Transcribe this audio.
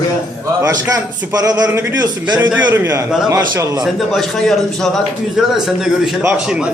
Başkan, su paralarını biliyorsun, ben ödüyorum yani. Bana bak, Maşallah. Sen de başkan yardımcısı olarak at 100 lira da sen de görüşelim. Bak şimdi.